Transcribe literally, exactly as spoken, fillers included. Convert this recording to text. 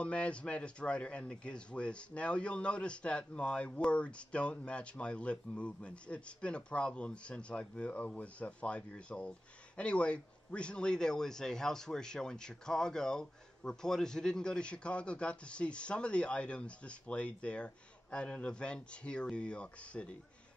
Mad's Maddest Writer and the Giz Wiz. Now you'll notice that my words don't match my lip movements. It's been a problem since I uh, was uh, five years old. Anyway, recently there was a houseware show in Chicago. Reporters who didn't go to Chicago got to see some of the items displayed there at an event here in New York City.